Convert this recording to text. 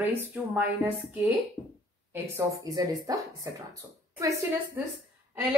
Raised to minus k x of z is the Z transform. Question is this: an